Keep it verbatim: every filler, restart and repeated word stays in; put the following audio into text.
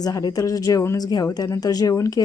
झाले तर जेवणच घ्यावं. त्यानंतर जेवण केलं.